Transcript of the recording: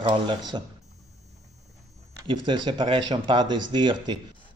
rollers. If the separation pad is dirty,